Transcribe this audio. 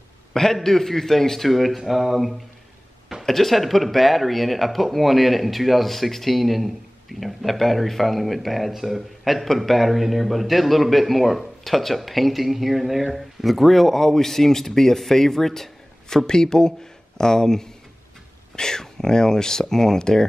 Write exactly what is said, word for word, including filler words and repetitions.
I had to do a few things to it. Um, I just had to put a battery in it. I put one in it in two thousand sixteen, and you know, that battery finally went bad, so I had to put a battery in there, but I did a little bit more touch-up painting here and there. The grill always seems to be a favorite for people. Um, well, there's something on it there.